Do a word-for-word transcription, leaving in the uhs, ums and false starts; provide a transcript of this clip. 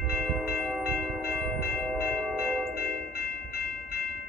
(no speech)